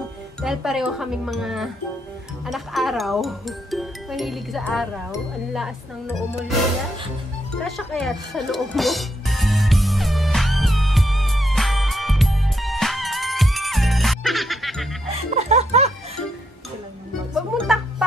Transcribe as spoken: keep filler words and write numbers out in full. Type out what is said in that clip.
Dahil pareho kaming mga anak araw, mahilig sa araw. Ang laas ng noo mo, Lola. Kasya kaya sa noo mo. Huwag mong takpan.